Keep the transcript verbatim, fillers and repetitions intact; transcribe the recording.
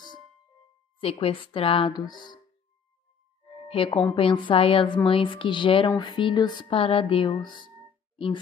Sequestrados. Recompensai as mães que geram filhos para Deus.